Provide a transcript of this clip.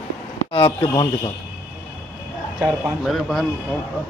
आपके बहन के साथ? 4-5। मेरे बहन।